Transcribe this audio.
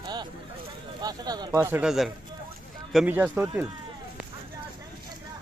65,000. कमी जास्त होतील.